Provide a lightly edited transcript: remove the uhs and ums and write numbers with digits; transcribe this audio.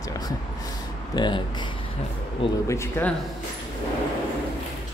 Так, улыбочка.